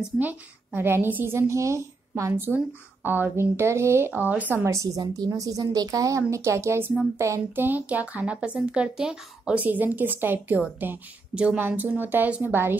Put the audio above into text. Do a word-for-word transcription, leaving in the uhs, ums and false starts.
में रैनी सीज़न है, मानसून और विंटर है और समर सीज़न, तीनों सीज़न देखा है हमने। क्या क्या इसमें हम पहनते हैं, क्या खाना पसंद करते हैं और सीज़न किस टाइप के होते हैं। जो मानसून होता है उसमें बारिश।